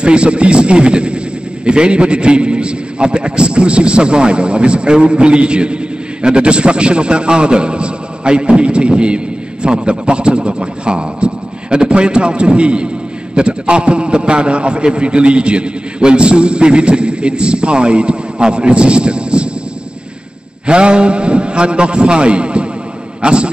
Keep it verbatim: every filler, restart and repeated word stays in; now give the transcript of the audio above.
Face of this evidence, if anybody dreams of the exclusive survival of his own religion and the destruction of the others, I pity him from the bottom of my heart and point out to him that upon the banner of every religion will soon be written in spite of resistance. Help and not fight. As.